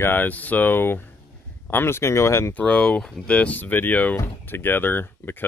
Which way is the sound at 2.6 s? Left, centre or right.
Centre.